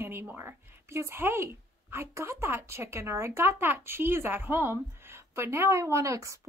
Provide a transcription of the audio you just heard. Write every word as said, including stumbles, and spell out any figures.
Anymore because, hey, I got that chicken or I got that cheese at home, but now I want to explore.